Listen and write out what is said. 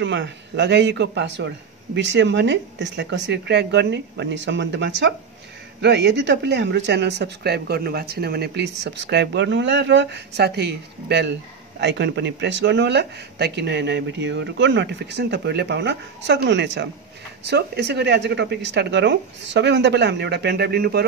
मा लगाइएको पासवर्ड बिर्स्यौँ भने त्यसलाई कसरी क्र्याक गर्ने भन्ने सम्बन्धमा छ। र यदि तपाईले हाम्रो च्यानल सब्स्क्राइब गर्नु भएको छैन भने प्लिज सब्स्क्राइब गर्नुहोला र साथै बेल आइकन पनि प्रेस गर्नुहोला ताकि नयाँ नयाँ भिडियोहरूको नोटिफिकेसन तपाईहरुले पाउन सक्नुहुनेछ। सो यसै गरी आजको टपिक स्टार्ट गरौँ। सबैभन्दा पहिला हामीले एउटा पेन ड्राइभ लिनु पर्यो।